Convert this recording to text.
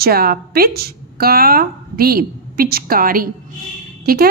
पिचकारी, पिचकारी, ठीक है।